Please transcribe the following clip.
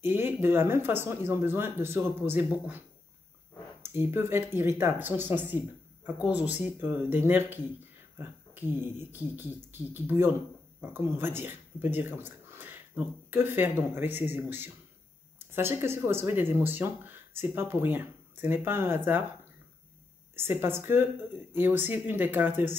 Et de la même façon, ils ont besoin de se reposer beaucoup. Et ils peuvent être irritables, sont sensibles, à cause aussi des nerfs qui bouillonnent, comme on va dire, on peut dire comme ça. Donc, que faire donc avec ces émotions? Sachez que si vous recevez des émotions, c'est pas pour rien. Ce n'est pas un hasard. C'est parce que, et aussi une des caractéristiques